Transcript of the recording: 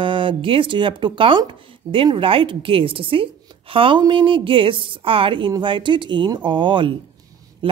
guests you have to count, then write guest. See how many guests are invited in all.